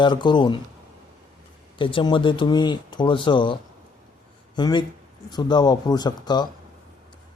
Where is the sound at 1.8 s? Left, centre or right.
Centre.